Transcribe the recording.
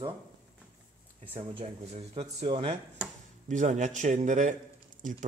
E siamo già in questa situazione, bisogna accendere il